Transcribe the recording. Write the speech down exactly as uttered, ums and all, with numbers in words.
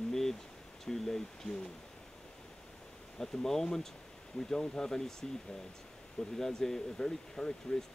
Mid to late June. At the moment, we don't have any seed heads, but it has a, a very characteristic.